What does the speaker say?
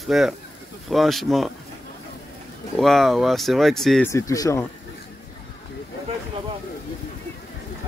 Frère, franchement. Waouh, c'est vrai que c'est touchant.